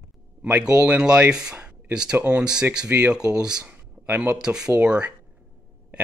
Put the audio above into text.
My goal in life is to own 6 vehicles. I'm up to 4.